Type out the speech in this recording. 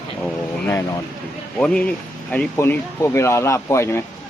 โอ้แน่นอนจริงโอ้นี่อันนี้พวกนี้พวกเวลาลาบก้อยใช่ไหม